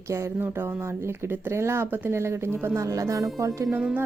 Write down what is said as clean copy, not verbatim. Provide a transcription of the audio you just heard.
ആയിരുന്നു കേട്ടോ. ലിക്വിഡ് ഇത്രയും ലാഭത്തിനല്ലേ കിട്ടി. ഇനിയിപ്പോൾ നല്ലതാണ്, ക്വാളിറ്റി ഉണ്ടോന്നൊന്നും.